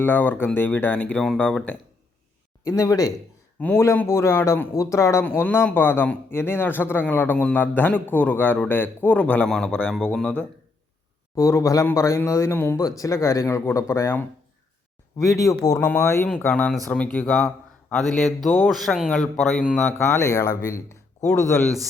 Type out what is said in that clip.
എല്ലാവർക്കും ദേവിയുടെ അനുഗ്രഹം ഉണ്ടാവട്ടെ. ഇന്നിവിടെ മൂലം, പൂരാടം, ഉത്രാടം ഒന്നാം പാദം എന്നീ നക്ഷത്രങ്ങളടങ്ങുന്ന ധനുക്കൂറുകാരുടെ കൂറുഫലമാണ് പറയാൻ പോകുന്നത്. കൂറുഫലം പറയുന്നതിന് മുമ്പ് ചില കാര്യങ്ങൾ കൂടെ പറയാം. വീഡിയോ പൂർണ്ണമായും കാണാൻ ശ്രമിക്കുക. അതിലെ ദോഷങ്ങൾ പറയുന്ന കാലയളവിൽ കൂടുതൽ